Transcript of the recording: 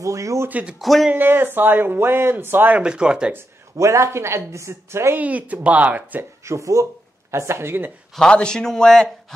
Convoluted كله صاير وين؟ صاير بال cortex، ولكن عند straight part. شوفوا هسه إحنا قلنا هذا شنو هو؟